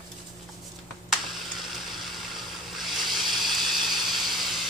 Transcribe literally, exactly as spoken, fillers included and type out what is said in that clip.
(no speech)